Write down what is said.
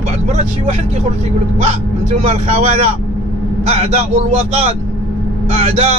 بعض المرات شي واحد كيخرج تيقول لك واه أنتم الخونة، أعداء الوطن، أعداء.